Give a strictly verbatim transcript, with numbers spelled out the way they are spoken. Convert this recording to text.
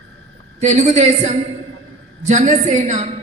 Telugu Desam, Janasena.